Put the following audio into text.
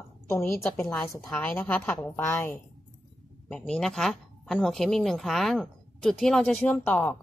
ตรงนี้จะเป็นลายสุดท้ายนะคะ ถักลงไป แบบนี้นะคะ พันหัวเข็มอีกหนึ่งครั้ง จุดที่เราจะเชื่อมต่อ